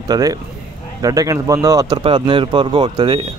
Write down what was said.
ಹೋಗ್ತದೆ. ಗಡ್ಡೆ ಗೆಣಸು ಬಂದು 10 ರೂಪಾಯಿ 15 ರೂಪಾಯಿವರೆಗೂ ಹೋಗ್ತದೆ.